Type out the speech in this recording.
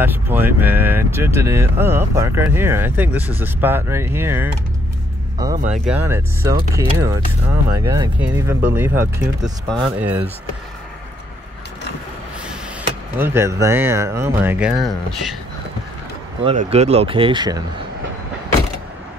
Appointment. Oh, I'll park right here. I think this is the spot right here. Oh my god, it's so cute. Oh my god, I can't even believe how cute the spot is. Look at that. Oh my gosh. What a good location.